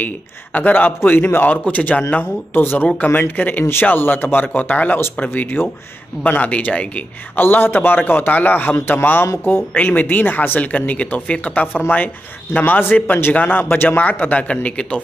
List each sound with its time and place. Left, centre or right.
0.0 s a man's voice: left